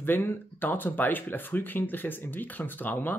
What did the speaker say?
Wenn da zum Beispiel ein frühkindliches Entwicklungstrauma